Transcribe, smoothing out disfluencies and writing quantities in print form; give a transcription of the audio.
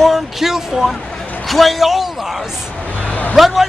Q form, Crayolas, red, white,